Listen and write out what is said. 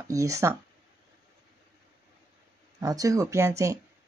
以上，最后编针。